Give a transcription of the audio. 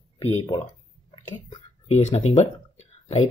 PI போகலாம். Okay, PI is nothing but right.